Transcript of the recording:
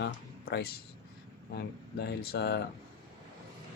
Price dahil sa.